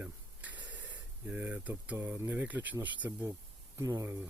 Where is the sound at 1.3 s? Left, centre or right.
Centre.